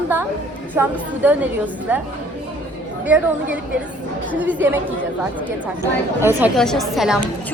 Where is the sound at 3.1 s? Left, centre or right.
Centre.